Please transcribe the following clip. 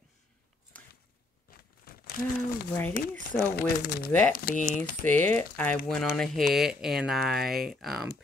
Alrighty, so with that being said, I went on ahead and I